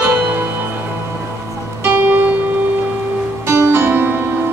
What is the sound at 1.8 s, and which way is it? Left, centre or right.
Music, right.